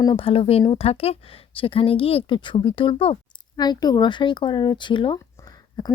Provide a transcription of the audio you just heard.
কোনো ভালো ভেন্যু থাকে সেখানে গিয়ে একটু ছবি তুলবো, আর একটু গ্রসারি করারও ছিল। এখন।